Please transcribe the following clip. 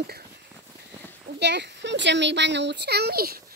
Ugye nincsen még benne úgy semmi.